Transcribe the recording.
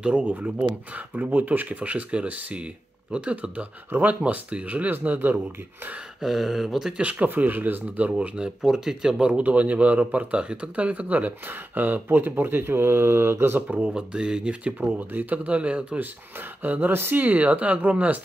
Дорогу в любой точке фашистской России. Вот это да. Рвать мосты, железные дороги, вот эти шкафы железнодорожные, портить оборудование в аэропортах и так далее, и так далее. Портить газопроводы, нефтепроводы и так далее. То есть на России это огромная